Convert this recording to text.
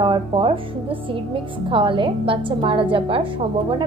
দেওয়ার পর শুধু সিড মিক্স খাওয়ালে বাচ্চা মারা যাবার সম্ভাবনা।